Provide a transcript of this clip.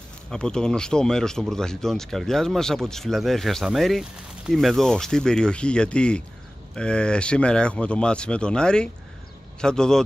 Από το γνωστό μέρος των πρωταθλητών της καρδιάς μας, από της Φιλαδέλφειας στα μέρη. Είμαι εδώ στην περιοχή γιατί σήμερα έχουμε το μάτς με τον Άρη. Θα το δω.